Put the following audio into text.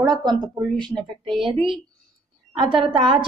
కూడా కొంత pollution effect అయ్యేది. ఆ తర్వాత.